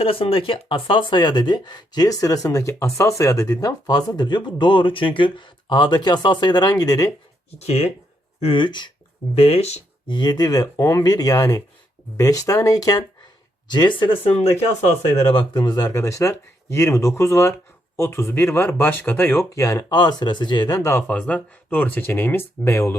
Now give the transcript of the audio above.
Sırasındaki asal sayı adedi C sırasındaki asal sayı adedinden fazladır diyor. Bu doğru çünkü A'daki asal sayılar hangileri? 2, 3, 5, 7 ve 11, yani 5 tane iken C sırasındaki asal sayılara baktığımızda arkadaşlar 29 var, 31 var, başka da yok. Yani A sırası C'den daha fazla. Doğru seçeneğimiz B olur.